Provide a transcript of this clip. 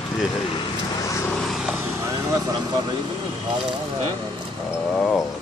ये है ये। शर्म कर रही। हाँ।